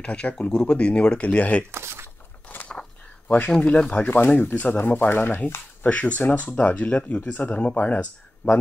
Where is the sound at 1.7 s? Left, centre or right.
Right.